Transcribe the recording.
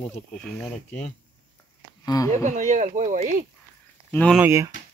Vamos a cocinar aquí. Ajá. Y es que no llega el fuego ahí. No, no llega.